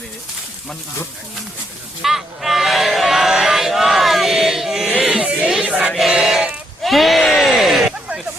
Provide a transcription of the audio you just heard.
มันดุด